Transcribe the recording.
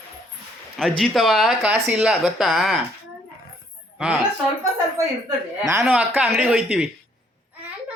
ಅಜ್ಜಿ ತವ ಕಾಸಿಲ್ಲ ಗೊತ್ತಾ? ಹಾ. ಸ್ವಲ್ಪ ಸ್ವಲ್ಪ ಇರ್ತದೆ. ನಾನು ಅಕ್ಕ ಅಂಗಡಿಗೆ ಹೋಯ್ತೀವಿ.